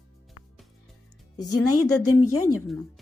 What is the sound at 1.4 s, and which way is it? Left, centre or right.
Speech, left.